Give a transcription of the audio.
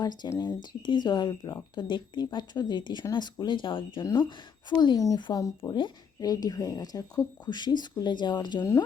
Channel Dhriti's world blog. তো দেখতেই পাচ্ছ ধৃতি সোনা স্কুলে যাওয়ার জন্য ফুল ইউনিফর্ম পরে রেডি হয়ে গেছে আর খুব খুশি স্কুলে যাওয়ার জন্য।